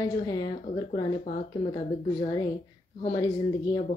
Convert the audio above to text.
जो हैं अगर कुरान पाक के मुताबिक गुजारें तो हमारी ज़िंदगियाँ।